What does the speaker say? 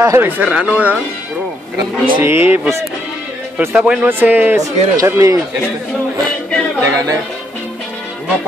Hay serrano, ¿verdad? Puro. Sí, pues. Pero está bueno ese, Charlie. Este. Te gané.